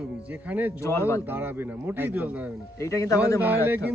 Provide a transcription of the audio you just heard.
জমি যেখানে জল দাঁড়াবে না, মোটেই জল দাঁড়াবে না। এইটা কিন্তু আমাদের মনে রাখতে হবে।